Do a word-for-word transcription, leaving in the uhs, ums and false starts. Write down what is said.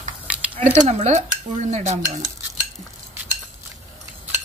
അടുത്ത് നമ്മൾ ഉഴുന്നിടാൻ പോകണം.